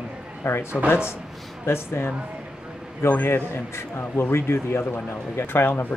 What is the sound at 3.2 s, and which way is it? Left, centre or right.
A man's voice, left.